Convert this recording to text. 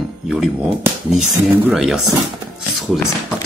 よりも2000円ぐらい安い。そうです。